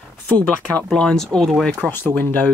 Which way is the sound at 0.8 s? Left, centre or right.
Centre.